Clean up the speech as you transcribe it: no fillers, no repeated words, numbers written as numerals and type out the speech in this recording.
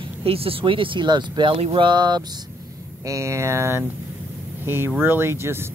He's the sweetest. He loves belly rubs, and he really just